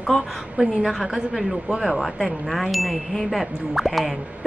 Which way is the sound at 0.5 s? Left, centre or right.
Centre.